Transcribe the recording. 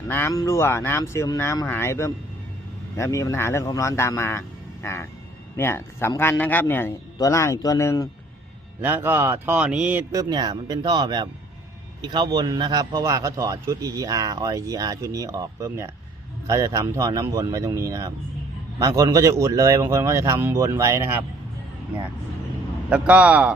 น้ำรั่ว น้ำซึมน้ำหายเพิ่ม แล้วมีปัญหาเรื่องความร้อนตามมา เนี่ยสำคัญนะครับ เนี่ยตัวล่างอีกตัวหนึ่ง แล้วก็ท่อนี้ปุ๊บเนี่ยมันเป็นท่อแบบ ที่เขาวนนะครับ เพราะว่าเขาถอดชุด EGR oil EGR ชุดนี้ออกปุ๊บเนี่ยเขาจะทำท่อน้ำวนไว้ตรงนี้นะครับ บางคนก็จะอุดเลย บางคนก็จะทำวนไว้นะครับ เนี่ย แล้วก็